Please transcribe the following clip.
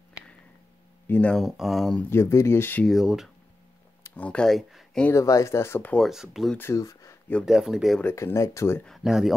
You know, your Videoshield. Okay, any device that supports Bluetooth, you'll definitely be able to connect to it. Now, the